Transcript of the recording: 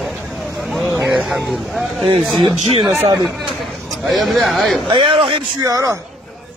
الحمد لله. إيه زيد جينا صاحبي. هيا مليح هيا. هيا روح غير بشوية روح.